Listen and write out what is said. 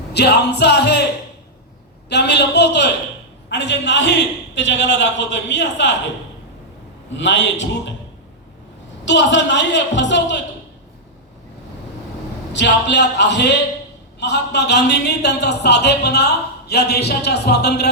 जे आमचं आहे ते आम्ही लपवतोय आणि जे नाही ते जगाला दाखवतोय. मी असा आहे. नाही, झूट आहे. तू असा नाहीये, फसवतोय तू. जे आपल्यात आहे, महात्मा गांधींनी त्यांचा साधेपणा या देशाच्या स्वातंत्र्या.